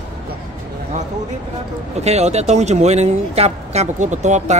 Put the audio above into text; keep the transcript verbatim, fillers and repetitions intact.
OK អូតកតងជាមួយនឹងការការប្រកួតបន្ទាប់តើ។